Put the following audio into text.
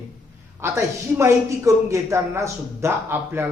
आता ही माहिती करून घेताना सुद्धा आपल्याला.